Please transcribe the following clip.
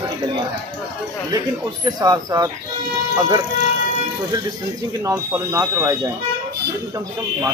गलियाँ हैं, लेकिन उसके साथ साथ अगर सोशल डिस्टेंसिंग के नॉर्म्स फॉलो ना करवाए जाएँ, लेकिन कम से कम।